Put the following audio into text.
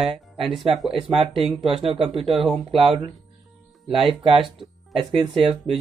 And इसमें आपको smart thing, personal computer, home cloud, live cast, screen share,